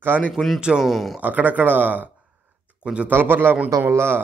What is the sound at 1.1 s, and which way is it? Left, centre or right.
Speech, right.